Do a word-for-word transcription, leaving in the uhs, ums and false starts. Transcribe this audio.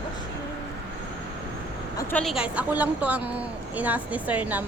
Actually guys, ako lang to ang inas ni sir na.